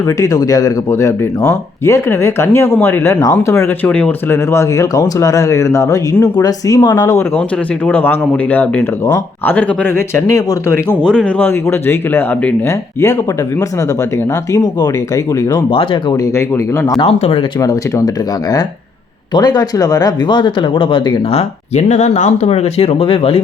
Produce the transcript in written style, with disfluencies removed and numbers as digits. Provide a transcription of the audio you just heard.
வெற்றி தொகுதியாக இருக்க போகுது அப்படின்னும், ஏற்கனவே கன்னியாகுமரியில் நாம் தமிழர் கட்சியுடைய ஒரு சில நிர்வாகிகள் கவுன்சிலராக இருந்தாலும் இன்னும் கூட சீமானால ஒரு கவுன்சிலர் சீட்டு கூட வாங்க முடியல அப்படின்றதும், அதற்கு பிறகு சென்னையை பொறுத்த வரைக்கும் ஒரு நிர்வாகி கூட ஜெயிக்கல அப்படின்னு ஏகப்பட்ட விமர்சனத்தை பார்த்தீங்கன்னா திமுகவுடைய கைகூலிகளும் பாஜகவுடைய கைகூலிகளும் நாம் தமிழர் கட்சி மேலே வச்சுட்டு வந்துட்டு இருக்காங்க. தொலைக்காட்சியில் வர விவாதத்தில் கூட பார்த்தீங்கன்னா என்னதான் நாம் தமிழர் கட்சி ரொம்பவே வலிமை